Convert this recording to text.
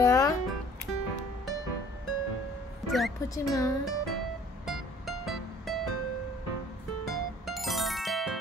거야? 이제 아프지 마.